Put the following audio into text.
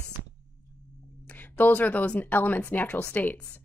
Those are those elements' natural states.